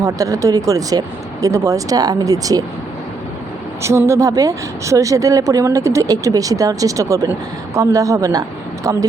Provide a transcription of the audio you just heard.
ভর্তাটা তৈরি করেছে, কিন্তু ভয়েসটা আমি দিচ্ছি। সুন্দরভাবে সরিষা তেলের পরিমাণটা কিন্তু একটু বেশি দেওয়ার চেষ্টা করবেন, কম দেওয়া হবে না। কম দিলে।